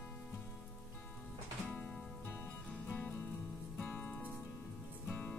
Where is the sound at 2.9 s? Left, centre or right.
Centre.